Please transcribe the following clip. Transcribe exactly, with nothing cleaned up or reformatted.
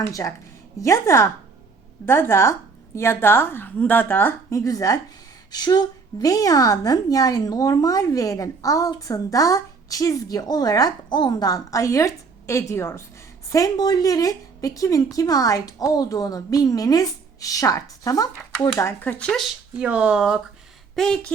Ancak ya da da da ya da da da ne güzel. Şu veya'nın yani normal V'nin altında çizgi olarak ondan ayırt ediyoruz. Sembolleri ve kimin kime ait olduğunu bilmeniz şart. Tamam? Buradan kaçış yok. Peki.